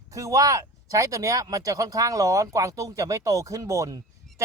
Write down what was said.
คือว่าใช้ตัวเนี้ยมันจะค่อนข้างร้อนกวางตุ้งจะไม่โตขึ้นบน